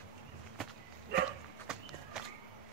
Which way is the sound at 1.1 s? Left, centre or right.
Right.